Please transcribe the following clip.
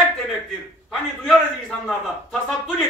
Demektir. Hani duyarız insanlarda tasadduk.